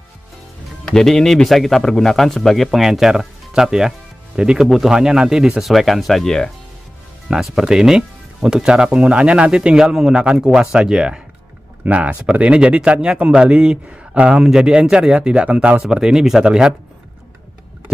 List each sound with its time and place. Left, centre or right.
0.8 s a man's voice: centre
11.8 s speech: right
14.4 s speech: centre
15.8 s speech: centre